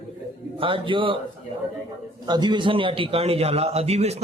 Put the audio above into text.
आज जो अधिवेशन या ठिकाणी झाला, अधिवेशन.